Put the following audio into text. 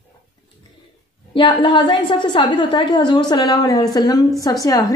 या लिहाजा इन सब से साबित होता है कि हज़ूर सल्लल्लाहु अलैहि वसल्लम सबसे आखिरी।